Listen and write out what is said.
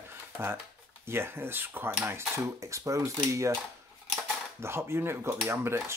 Yeah, it's quite nice. To expose the hop unit, we've got the Ambidex